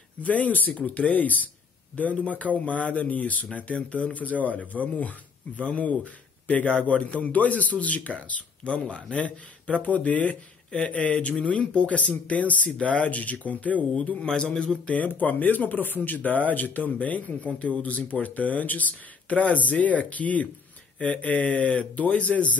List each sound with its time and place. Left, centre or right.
0.2 s speech: left
14.2 s a man's voice: centre
15.0 s speech: left